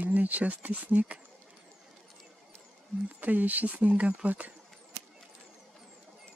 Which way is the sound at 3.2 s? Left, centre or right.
Right.